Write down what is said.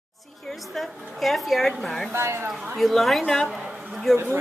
See, here's the half yard mark. You line up your